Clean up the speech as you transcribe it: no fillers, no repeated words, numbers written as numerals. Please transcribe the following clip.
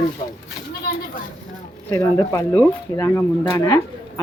So இது வந்து பல்லு, இதாங்க முந்தான.